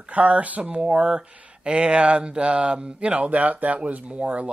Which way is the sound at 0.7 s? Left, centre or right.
Right.